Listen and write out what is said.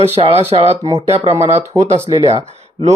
शाळा शाळात मोठ्या प्रमाणात होत असलेल्या.